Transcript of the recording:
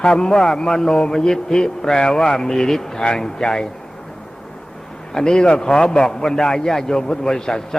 คำว่ามโนมยิทธิแปลว่ามีฤทธิ์ทางใจ อันนี้ก็ขอบอกบรรดาญาโยมพุทธบริษัท